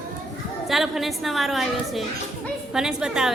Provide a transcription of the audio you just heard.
ચાલો, ફનેશનો વારો આવ્યો છે. ફનેશ બતાવે.